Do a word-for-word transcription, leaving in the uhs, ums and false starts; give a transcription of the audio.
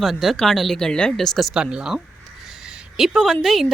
வந்து காணொலிகளில் டிஸ்கஸ் பண்ணலாம். இப்போ வந்து இந்த.